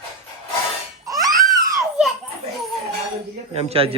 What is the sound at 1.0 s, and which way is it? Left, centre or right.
Crying, centre.